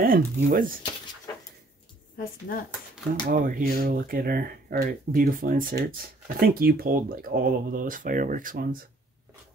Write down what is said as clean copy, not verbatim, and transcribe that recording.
He was. That's nuts. Well, while we're here, we'll look at our beautiful inserts. I think you pulled like all of those fireworks ones.